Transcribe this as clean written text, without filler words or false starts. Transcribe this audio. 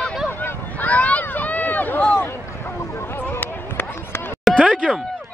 Take him!